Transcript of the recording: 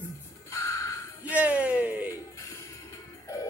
Yay!